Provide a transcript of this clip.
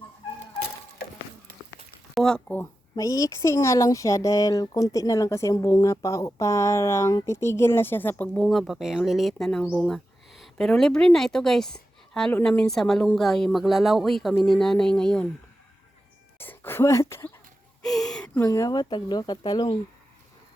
Kuha ko. Maiiksi nga lang siya dahil konti na lang kasi ang bunga. Parang titigil na siya sa pagbunga ba, kaya ang liliit na ng bunga. Pero libre na ito, guys. Halo namin sa malunggay. Maglalaoy kami ni nanay ngayon. Kuwata. Mga watag duha ka talong.